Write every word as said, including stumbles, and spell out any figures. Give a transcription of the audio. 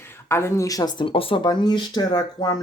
Ale mniejsza z tym, osoba nieszczera, kłamliwa.